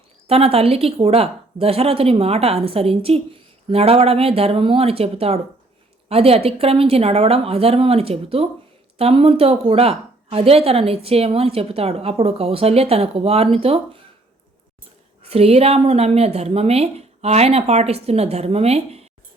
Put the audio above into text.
తన తల్లికి కూడా దశరథుని మాట అనుసరించి నడవడమే ధర్మము అని చెబుతాడు. అది అతిక్రమించి నడవడం అధర్మం అని చెబుతూ తమ్మునితో కూడా అదే తన నిశ్చయము అని చెబుతాడు. అప్పుడు కౌసల్య తన కుమారునితో శ్రీరాముడు నమ్మిన ధర్మమే, ఆయన పాటిస్తున్న ధర్మమే.